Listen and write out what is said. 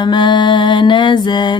ما نزل.